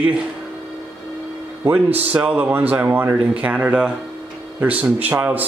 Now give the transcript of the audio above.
Wouldn't sell the ones I wanted in Canada. There's some child.